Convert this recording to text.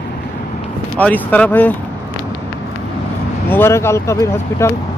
और इस तरफ है मुबारक अल कबीर हॉस्पिटल।